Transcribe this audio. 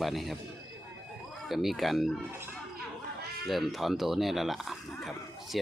บัดนี้ครับ ก็มีการ เริ่มถอนตัวแน่แล้วล่ะนะครับ